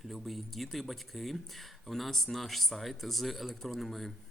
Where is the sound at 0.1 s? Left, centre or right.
Centre.